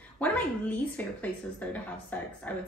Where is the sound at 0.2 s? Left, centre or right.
Centre.